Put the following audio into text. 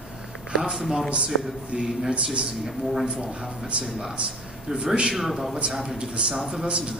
Half the models say that the United States is going to get more rainfall, half of it say less. They're very sure about what's happening to the south of us and to the